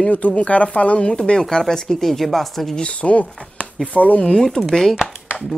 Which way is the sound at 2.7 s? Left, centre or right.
Left.